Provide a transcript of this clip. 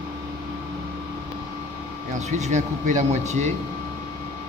Et ensuite, je viens couper la moitié.